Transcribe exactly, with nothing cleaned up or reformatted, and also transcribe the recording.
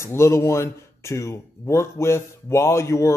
Little one to work with while you're